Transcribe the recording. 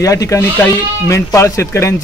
या ठिकाणी काही मेंढपाळ शेतकऱ्यांची.